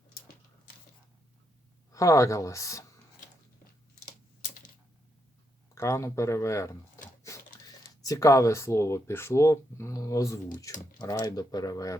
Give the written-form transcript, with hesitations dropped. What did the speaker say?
Хагалас. Кану перевернуто. Цікаве слово пішло, ну, озвучу. Райдо перевернуто.